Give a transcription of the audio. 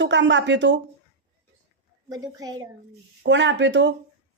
શું કામ આપ્યું તું? બધું ખેડવાનું. કોણે આપ્યું તું?